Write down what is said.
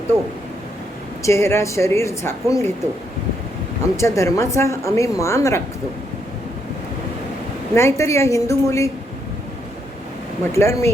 तो चेहरा शरीर झाकून घेतो. आमच्या धर्माचा आम्ही मान राखतो. नाहीतर या हिंदू मुली म्हटल्यावर मी.